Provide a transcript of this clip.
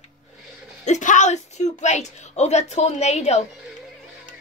This power is too great. Oh, that tornado.